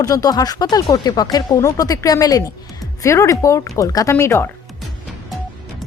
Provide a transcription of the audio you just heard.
পর্যন্ত হাসপাতাল কর্তৃপক্ষের কোনো প্রতিক্রিয়া মেলেনি। Bureau report, Kolkata mirror.